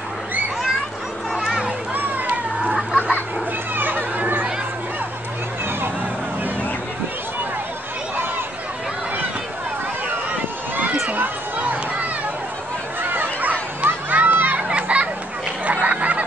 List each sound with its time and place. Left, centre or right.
1.3 s children playing: centre
2.0 s cat: right
2.6 s chicken: centre
3.0 s a sound: left
3.7 s children playing: right
11.1 s a sound: right
13.0 s children playing: right
14.1 s crowd: right
14.7 s children playing: right
15.6 s a sound: right